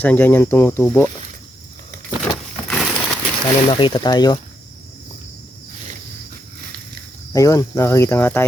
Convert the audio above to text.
Saan dyan yan tumutubo. Sana makita tayo. Ayun, nakakita nga tayo.